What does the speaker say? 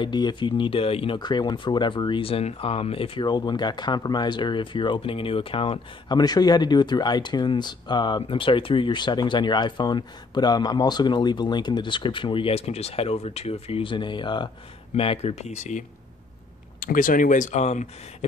ID if you need to, create one for whatever reason. If your old one got compromised or if you're opening a new account. I'm going to show you how to do it through iTunes. I'm sorry, through your settings on your iPhone. But I'm also going to leave a link in the description where you guys can just head over to if you're using a Mac or PC. Okay, so anyways, if